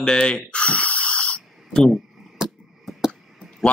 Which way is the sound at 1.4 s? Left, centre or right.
Centre.